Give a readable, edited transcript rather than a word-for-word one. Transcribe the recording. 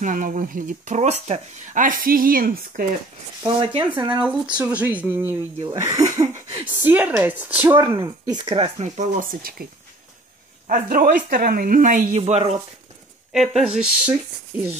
Оно выглядит просто офигенское полотенце, наверное, лучше в жизни не видела. Серое с черным и с красной полосочкой. А с другой стороны наеборот. Это же шик и